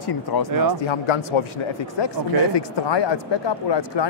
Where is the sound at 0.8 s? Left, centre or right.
Left.